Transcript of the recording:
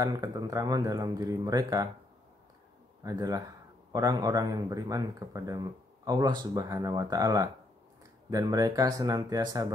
Ketentraman dalam diri mereka adalah orang-orang yang beriman kepada Allah Subhanahu wa Ta'ala, dan mereka senantiasa.